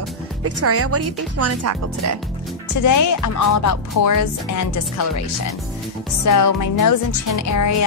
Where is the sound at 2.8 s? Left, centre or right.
Left.